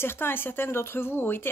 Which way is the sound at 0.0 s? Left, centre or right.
Left.